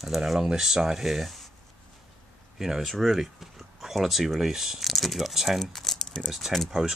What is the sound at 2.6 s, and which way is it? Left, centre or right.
Speech, centre.